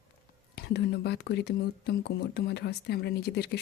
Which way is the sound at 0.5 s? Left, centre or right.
Left.